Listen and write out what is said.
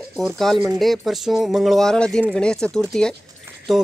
और काल मंडे, परसों मंगलवार वाला दिन गणेश चतुर्थी है। तो।